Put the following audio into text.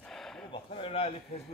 म भर्खर एउटा अहिले फेसबुक।